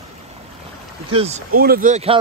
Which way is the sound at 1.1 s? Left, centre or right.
Centre.